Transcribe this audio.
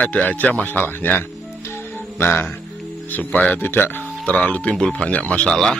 Ada aja masalahnya. Nah, supaya tidak terlalu timbul banyak masalah.